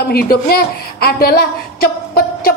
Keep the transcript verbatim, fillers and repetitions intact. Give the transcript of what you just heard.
Hidupnya adalah cepet-cepet.